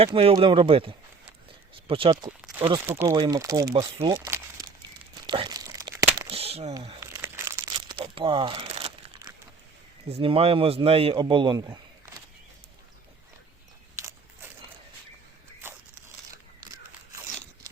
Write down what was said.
Як ми його будемо робити? Спочатку розпаковуємо ковбасу. Опа. Знімаємо з неї оболонку.